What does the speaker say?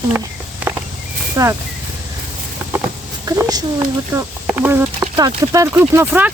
Так. Кришимо його там. Так, тепер крупна фракція.